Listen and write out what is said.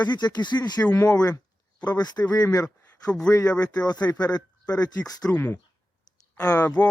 Скажіть якісь інші умови провести вимір, щоб виявити оцей перетік струму. Бо